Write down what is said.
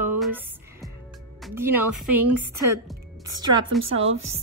You know, things to strap themselves.